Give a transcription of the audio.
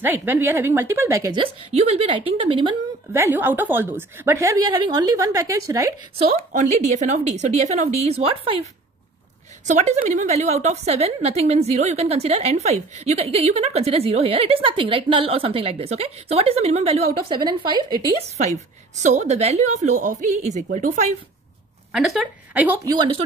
Right? When we are having multiple back edges, you will be writing the minimum value out of all those. But here we are having only one back edge, right? So only DFN of D. So DFN of D is what? 5. So what is the minimum value out of 7? Nothing means 0. You can consider, and 5. You cannot consider 0 here. It is nothing, right? Null or something like this. Okay. So what is the minimum value out of 7 and 5? It is 5. So the value of low of E is equal to 5. Understood? I hope you understood.